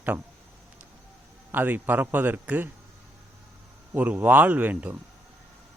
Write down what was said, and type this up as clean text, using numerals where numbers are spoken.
அதை பறப்பதற்கு ஒரு வால் வேண்டும்.